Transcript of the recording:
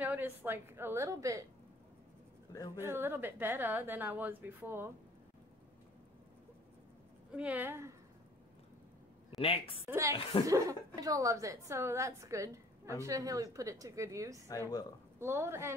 Notice like a little bit better than I was before. Yeah. Next. Next. Joel loves it, so that's good. I'm sure he'll put it to good use. I will. Lord and